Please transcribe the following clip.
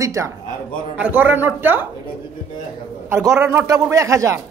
আর গড়ার নটটা, আর গড়ার নটটা পড়বে 1000।